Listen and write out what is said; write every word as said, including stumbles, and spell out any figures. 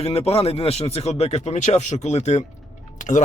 Він непоганий. Єдине, що на цих аутбеках помічав, що коли ти.